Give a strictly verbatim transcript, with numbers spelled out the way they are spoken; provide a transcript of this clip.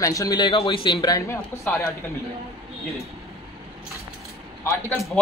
Mention मिलेगा, वही same brand में आपको सारे आर्टिकल मिल रहे हैं। ये देखिए आर्टिकल बहुत।